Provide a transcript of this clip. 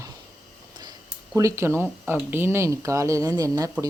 குளிக்கணும் அப்படின்னு இன்னைக்கு காலையிலேருந்து என்ன பொடி.